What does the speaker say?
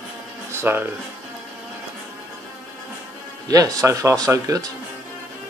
So yeah, so far so good.